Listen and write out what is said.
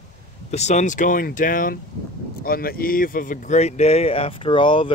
The sun's going down on the eve of a great day. After all,